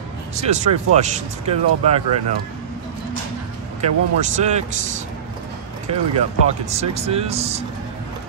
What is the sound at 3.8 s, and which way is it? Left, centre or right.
Speech, centre.